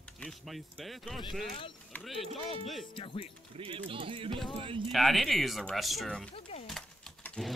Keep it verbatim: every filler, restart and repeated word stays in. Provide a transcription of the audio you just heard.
Ers Majestät ska ske. Redo. Ska ske. Redo. Redo. Okay, I need to use the restroom. Huggare.